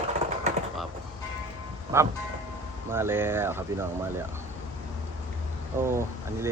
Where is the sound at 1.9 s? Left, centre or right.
Centre.